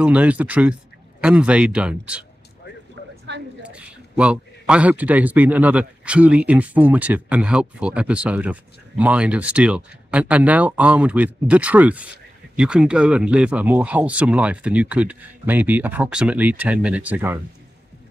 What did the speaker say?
Knows the truth and they don't. Well, I hope today has been another truly informative and helpful episode of Mind of Steel. And now armed with the truth, you can go and live a more wholesome life than you could maybe approximately 10 minutes ago.